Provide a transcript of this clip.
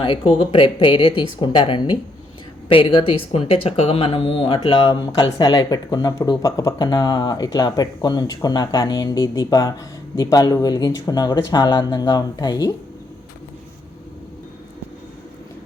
ఎక్కువగా పేరే తీసుకుంటారండి. పేరుగా తీసుకుంటే చక్కగా మనము అట్లా కలశాలు అవి పెట్టుకున్నప్పుడు పక్క పక్కన ఇట్లా పెట్టుకొని ఉంచుకున్నా కానివ్వండి, దీపాలు వెలిగించుకున్నా కూడా చాలా అందంగా ఉంటాయి.